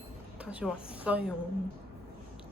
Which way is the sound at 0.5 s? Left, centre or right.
Centre.